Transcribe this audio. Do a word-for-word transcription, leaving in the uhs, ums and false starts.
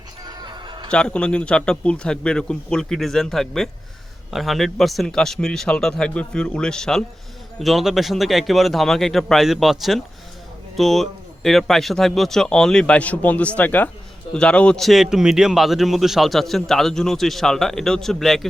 চার কোনা কিন্তু চারটা ফুল থাকবে, এরকম কলকি ডিজাইন থাকবে। আর হান্ড্রেড পার্সেন্ট কাশ্মীরি শালটা থাকবে, পিওর উলের শাল। জনতা ফ্যাশন থেকে একেবারে ধামাকা একটা প্রাইজে পাচ্ছেন। তো এটার প্রাইসটা থাকবে হচ্ছে অনলি বাইশশো পঞ্চাশ টাকা। তো যারা হচ্ছে একটু মিডিয়াম বাজেটের মধ্যে শাল চাচ্ছেন, তাদের জন্য হচ্ছে এই শালটা। এটা হচ্ছে ব্ল্যাকের।